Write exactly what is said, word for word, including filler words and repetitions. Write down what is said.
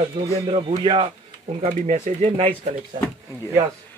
Jogendra Bhuria, उनका भी message है, nice collection. Yes.